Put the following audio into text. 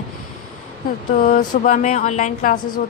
तो सुबह में ऑनलाइन क्लासेस होती।